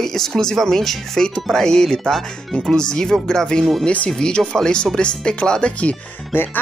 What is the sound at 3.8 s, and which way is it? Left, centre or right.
Speech, left.